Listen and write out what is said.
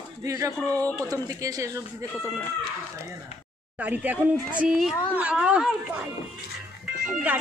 ভিডিওটা পুরো প্রথম থেকে শেষ অবধি দেখো তোমরা। গাড়িতে এখন উঠছি। গাড়ি।